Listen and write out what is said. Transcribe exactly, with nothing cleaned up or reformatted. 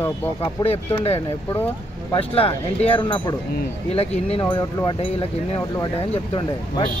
ఒకప్పుడు చెప్తుండే, ఎప్పుడు ఫస్ట్లో ఎన్టీఆర్ ఉన్నప్పుడు వీళ్ళకి ఇన్ని ఓట్లు పడ్డాయి, వీళ్ళకి ఇన్ని ఓట్లు పడ్డాయి అని చెప్తుండే. బట్.